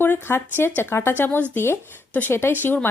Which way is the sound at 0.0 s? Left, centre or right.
Left.